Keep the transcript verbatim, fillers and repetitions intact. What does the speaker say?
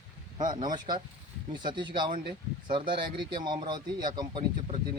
हां, नमस्कार. मी सतीश गावंडे, सरदार ॲग्रिकेम अमरावती या कंपनीचे प्रतिनिधी.